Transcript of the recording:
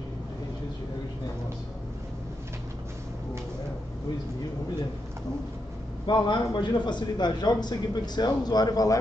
De registro de regra de negócio. 2000, não me lembro. Então, vá lá, imagina a facilidade. Joga isso aqui para o Excel, o usuário vai lá.